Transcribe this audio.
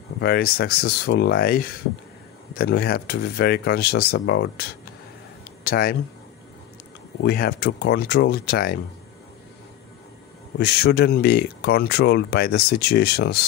very successful life, then we have to be very conscious about time. We have to control time. We shouldn't be controlled by the situations.